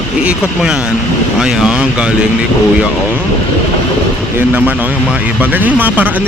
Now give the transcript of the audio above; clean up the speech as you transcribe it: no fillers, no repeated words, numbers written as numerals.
Iikot mo yan. Ayan, galing ni Kuya, oh. Yan naman, oh, yung mga iba. Ganyan yung mga paraan.